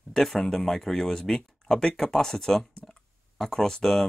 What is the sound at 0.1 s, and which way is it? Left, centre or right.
Speech, centre.